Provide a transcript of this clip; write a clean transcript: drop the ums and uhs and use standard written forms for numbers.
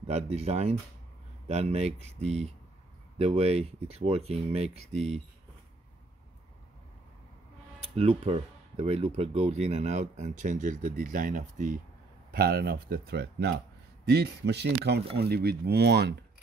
That design that makes the way it's working, makes the looper, the way looper goes in and out and changes the design of the pattern of the thread. Now, this machine comes only with one.